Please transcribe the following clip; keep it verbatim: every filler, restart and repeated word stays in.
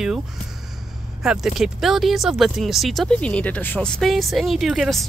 You have the capabilities of lifting the seats up if you need additional space, and you do get a